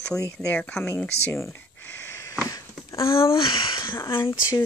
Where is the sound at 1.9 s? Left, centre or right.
Left.